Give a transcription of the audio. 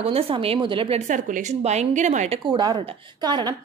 ആകുന്ന സമയം മുതൽ ബ്ലഡ് സർക്കുലേഷൻ ഭയങ്കരമായിട്ട് കൂടാറുണ്ട്. കാരണം